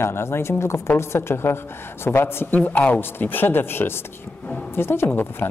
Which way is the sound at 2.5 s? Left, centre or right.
Left.